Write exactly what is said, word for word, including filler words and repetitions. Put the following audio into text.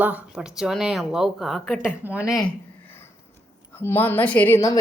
പഠിച്ചോനെ, അള്ളാഹു കാക്കട്ടെ മോനെ. ഉമ്മ എന്നാൽ ശരി, എന്നാൽ.